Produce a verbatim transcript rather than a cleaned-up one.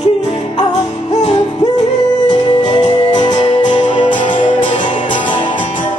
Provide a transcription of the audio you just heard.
I have been.